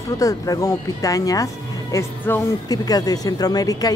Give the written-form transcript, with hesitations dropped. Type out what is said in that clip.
Frutas de dragón o pitañas son típicas de Centroamérica.